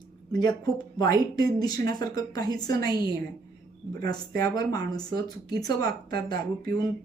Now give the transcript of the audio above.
म्हणजे खूप वाईट दिसण्यासारखं काहीच नाही आहे. रस्त्यावर माणसं चुकीचं वागतात, दारू पिऊन.